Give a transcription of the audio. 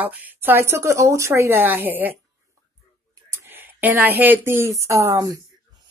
So I took an old tray that I had, and I had these